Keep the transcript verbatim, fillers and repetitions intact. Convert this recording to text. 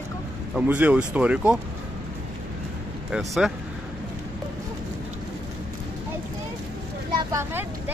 Museo Histórico. Ese. La pared.